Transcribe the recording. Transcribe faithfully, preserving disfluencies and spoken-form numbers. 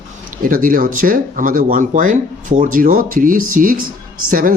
এটা দিলে হচ্ছে আমাদের one point four zero three six seven.